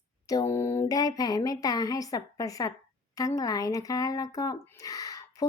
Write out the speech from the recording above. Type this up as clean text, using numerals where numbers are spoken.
จงได้แผ่เมตตาให้สรรพสัตว์ทั้งหลายนะคะ แล้วก็ ผู้